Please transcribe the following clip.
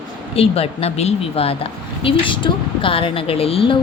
ಇಲ್ಬರ್ಟ್ನ bill ವಿವಾದ. ಇವಿಷ್ಟು ಕಾರಣಗಳೆಲ್ಲವೂ.